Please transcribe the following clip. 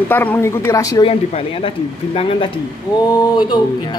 Putar mengikuti rasio yang dibaliknya tadi, bintangan tadi. Oh, itu. Iya.